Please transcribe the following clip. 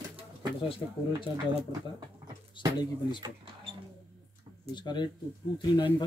थोड़ा सा इसका कोरियर चार्ज ज़्यादा पड़ता है साड़ी की बनिस्बत। तो इसका रेट 2395।